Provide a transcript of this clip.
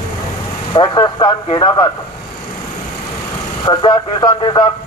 Access time घेयनाकात. सध्या दिसान दिसाक.